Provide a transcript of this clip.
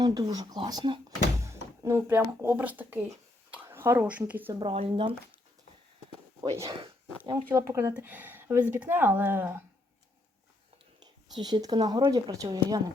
Дуже класно. Ну, прям образ такий хорошенький собрали, да? Ой, я вам хотіла показати вид з вікна, але сусідка на городі працює, я не.